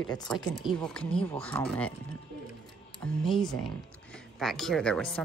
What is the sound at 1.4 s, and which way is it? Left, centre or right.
Speech, centre.